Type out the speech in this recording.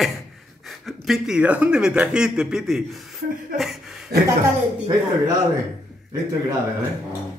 Piti, ¿de dónde me trajiste, Piti? Está calentita. Esto es grave, esto es grave, a ver.